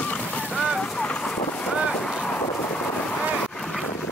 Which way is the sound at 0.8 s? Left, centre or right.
Centre.